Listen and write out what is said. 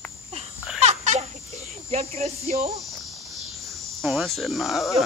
Ya creció. No va a hacer nada.